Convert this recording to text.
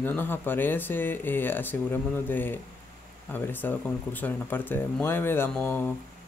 No nos aparece, asegurémonos de haber estado con el cursor en la parte de mueve, damos.